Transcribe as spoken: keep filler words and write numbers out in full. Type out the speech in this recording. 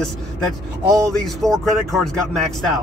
That all these four credit cards got maxed out.